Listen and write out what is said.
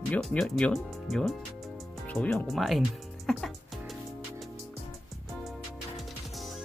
Yun, yun, yun, yun. So yun, kumain.